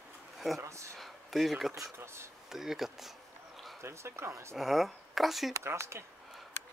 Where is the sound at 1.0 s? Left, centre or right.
Centre.